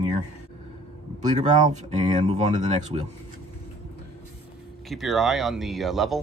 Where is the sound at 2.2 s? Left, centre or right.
Centre.